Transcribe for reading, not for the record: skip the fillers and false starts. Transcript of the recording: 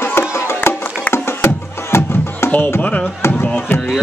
Paul Bunna, the ball carrier.